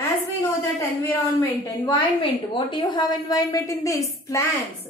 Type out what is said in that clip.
As we know that environment, what do you have environment in this? Plants.